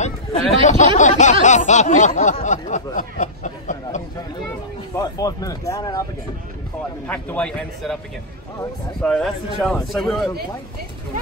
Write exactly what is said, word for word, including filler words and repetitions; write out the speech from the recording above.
Five, five minutes. Down and up again. Five minutes. Packed away and set up again. So that's the challenge. So we were.